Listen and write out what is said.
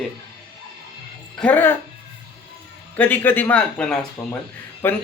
खरं कधी कधी महाग पण असतो मन पण.